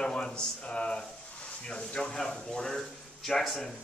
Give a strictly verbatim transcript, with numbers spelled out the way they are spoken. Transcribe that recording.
Ones, uh, you know, that don't have the border. Jackson.